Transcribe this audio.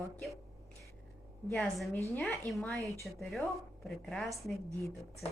Років. Я заміжня і маю чотирьох прекрасних діток. Це